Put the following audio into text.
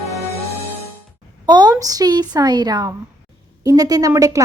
ഓം ശ്രീ സായിറാം. ഇന്നത്തെ നമ്മുടെ